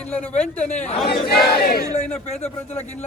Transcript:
ఇళ్లను వెంటనే, అర్హులైన పేద ప్రజలకు.